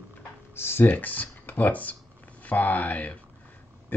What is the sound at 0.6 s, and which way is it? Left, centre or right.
Speech, left.